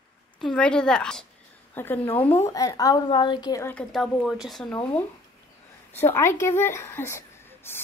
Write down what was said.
Rated that like a normal, and I would rather get like a double or just a normal. So I give it a